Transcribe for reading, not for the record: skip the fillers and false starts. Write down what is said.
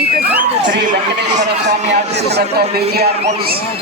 శ్రీ వెంకటేశ్వర స్వామి ఆశీస్సులతో VGR bulls.